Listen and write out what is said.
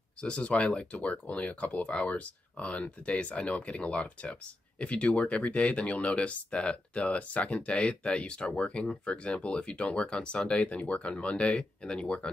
So this is why I like to work only a couple of hours on the days I know I'm getting a lot of tips. If you do work every day, then you'll notice that the second day that you start working, for example, if you don't work on Sunday, then you work on Monday, and then you work on